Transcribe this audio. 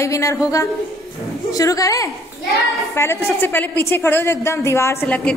Winner होगा। शुरू करें? पहले तो सबसे पहले पीछे खड़े हो जाओ, एकदम दीवार से लग के।